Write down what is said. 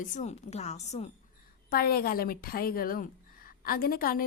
ഗ്ലാസും പഴയകാല മിഠായികളും അങ്ങനെ.